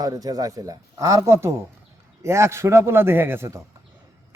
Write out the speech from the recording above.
হয়েছে যাইছিল। আর কত 100টা পোলা দেখে গেছে তো।